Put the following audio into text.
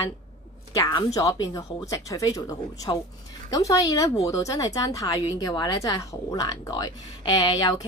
減咗變到好直，除非做到好粗。咁所以咧，弧度真係爭太遠嘅話咧，真係好難改。尤其。